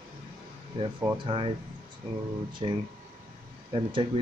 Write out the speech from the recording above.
There are four types to change. Let me check.